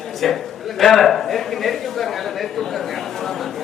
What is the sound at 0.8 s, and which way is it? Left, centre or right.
A man's voice, centre.